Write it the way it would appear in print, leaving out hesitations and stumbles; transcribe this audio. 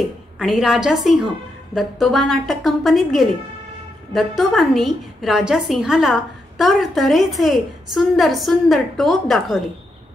आणि राजासिंह दत्तोबा नाटक कंपनीत गेले. दत्तोबांनी राजासिंहाला तरतरेचे सुंदर सुंदर टोप दाखवले.